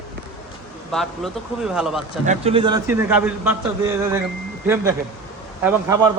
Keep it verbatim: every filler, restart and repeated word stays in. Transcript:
বাটগুলো তো খুবই ভালো বাচ্চা। অ্যাকচুয়ালি যারা চিনে গাভীর বাচ্চা দিয়ে দেখেন, ফ্রেম দেখেন এবং খাবার।